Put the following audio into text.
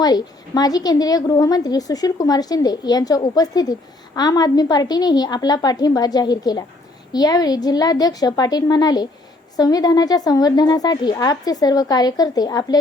माजी केंद्रीय गृहमंत्री सुशीलकुमार शिंदे यांच्या उपस्थितीत आम आदमी पार्टीनेही आपला पाठिंबा जाहीर केला. यावेळी जिल्हाध्यक्ष पाटील म्हणाले, संविधानाच्या संवर्धनासाठी आपचे सर्व कार्यकर्ते आपल्या.